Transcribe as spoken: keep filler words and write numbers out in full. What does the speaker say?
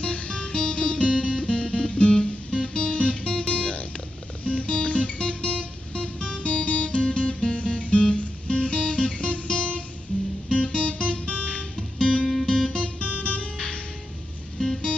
(no speech)